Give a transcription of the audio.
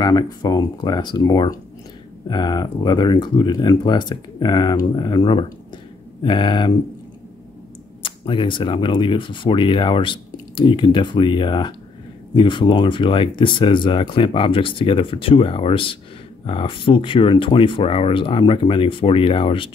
Ceramic, foam, glass, and more. Leather included, and plastic, and rubber. Like I said, I'm going to leave it for 48 hours. You can definitely leave it for longer if you like. This says clamp objects together for 2 hours. Full cure in 24 hours. I'm recommending 48 hours.